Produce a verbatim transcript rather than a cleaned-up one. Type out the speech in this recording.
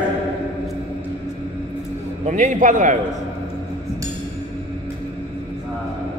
Но мне не понравилось.